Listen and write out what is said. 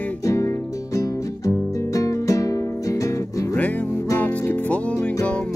Raindrops keep falling on.